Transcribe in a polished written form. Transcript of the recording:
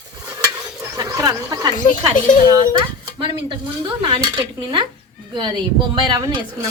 చక్కెర అంతా కన్ని కరిగిన తర్వాత మనం ఇంతకుముందు నానబెట్టుకున్న అది బొంబాయి రవ్వని వేసుకుందాం.